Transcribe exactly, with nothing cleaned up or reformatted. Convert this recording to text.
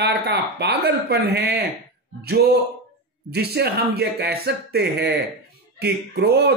का पागलपन है जो जिसे हम ये कह सकते हैं कि क्रोध।